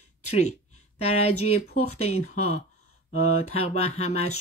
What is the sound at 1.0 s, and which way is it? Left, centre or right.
Speech, left.